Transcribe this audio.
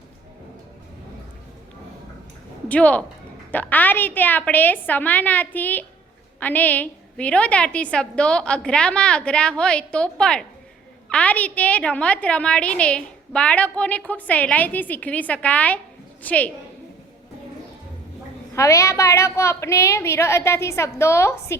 જુઓ, તો આ રીતે આપણે સમાનાર્થી અને વિરોધાર્થી શબ્દો અઘરામાં અઘરા હોય તો પણ આ રીતે રમત રમાડીને બાળકોને ખૂબ સહેલાઈથી શીખવી શકાય છે. હવે આ બાળકો આપણે વિરોધાર્થી શબ્દો.